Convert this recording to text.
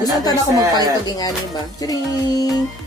Gusto ta na ako magpalit og ingani ba? Charing!